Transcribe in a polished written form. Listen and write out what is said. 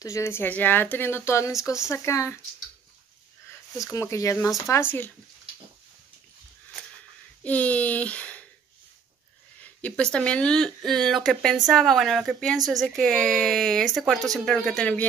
Entonces yo decía, ya teniendo todas mis cosas acá, pues como que ya es más fácil. Y pues también lo que pensaba, bueno, lo que pienso es de que este cuarto siempre lo quiero tener bien.